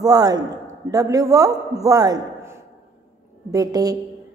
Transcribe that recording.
World, W O world. बेटे।